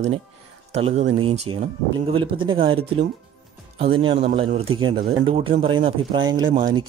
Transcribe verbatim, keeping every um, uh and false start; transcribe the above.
അതിനെ തള്ളുക തന്നെയും ചെയ്യണം. ലിംഗവലിപ്പത്തിന്റെ കാര്യത്തിലും അതുതന്നെയാണ് നമ്മൾ അനുവർത്തിക്കേണ്ടത്. രണ്ടു കൂട്ടരും പറയുന്ന അഭിപ്രായങ്ങളെ മാനിക്കുക.